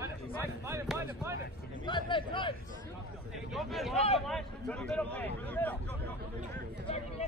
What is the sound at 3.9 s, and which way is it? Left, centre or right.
Speech, left.